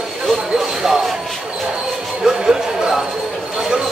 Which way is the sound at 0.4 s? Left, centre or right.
Centre.